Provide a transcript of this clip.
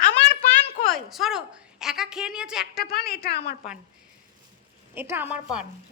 আমার পান কই? সরো, একা খেয়ে নিয়েছো একটা পান, এটা আমার পান, এটা আমার পান।